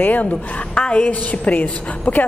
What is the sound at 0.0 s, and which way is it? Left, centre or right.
A woman's voice, left.